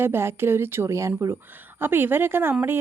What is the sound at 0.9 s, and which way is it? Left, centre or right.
Speech, right.